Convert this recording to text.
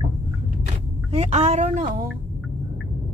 Ay, araw na oh.